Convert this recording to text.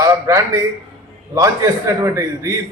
బ్రాండ్ని లాంచ్ చేస్తున్నటువంటి.